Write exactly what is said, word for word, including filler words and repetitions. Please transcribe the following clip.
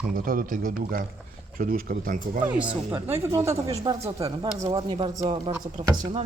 No to do tego długa przedłużka do tankowania. No i super. No i wygląda to, wiesz, bardzo ten, bardzo ładnie, bardzo, bardzo profesjonalnie.